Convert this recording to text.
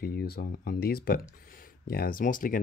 Use on these, but yeah, it's mostly going